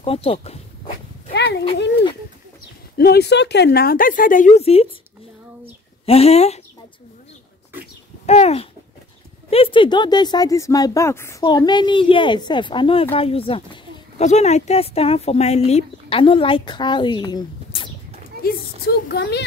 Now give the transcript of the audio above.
Come talk. No, it's okay now. That's how they use it. No. Uh-huh. But tomorrow. This thing don't dey inside this my bag for many years. Sef. I no ever use am. Because when I test am for my lip, I no like how e. It's too gummy.